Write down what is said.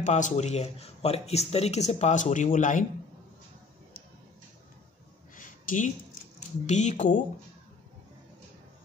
पास हो रही है और इस तरीके से पास हो रही है वो लाइन कि बी को।